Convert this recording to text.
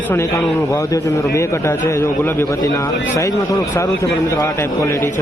191નો ભાવ થયો છે મિત્રો. બે કટા છે જો ગુલાબી પત્તીના. સાઇઝમાં થોડુંક સારું છે, પણ મિત્રો, આ ટાઈપ ક્વોલિટી છે.